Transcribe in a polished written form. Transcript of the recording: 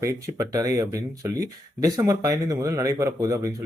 பயிற்சி பட்டறை அப்படின்னு சொல்லி டிசம்பர் 15 முதல் நடைபெற போகுது அப்படின்னு சொல்லி.